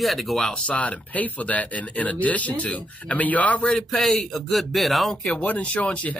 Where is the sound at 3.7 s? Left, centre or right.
Centre.